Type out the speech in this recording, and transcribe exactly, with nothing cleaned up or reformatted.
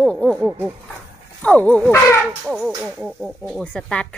โอ้โอ้โอ้โอ้โอ้โอ้โอ้โอ้โอ้โอ้โอ้โอ้สตาร์ท